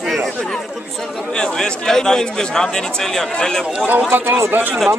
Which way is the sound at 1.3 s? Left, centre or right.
Centre.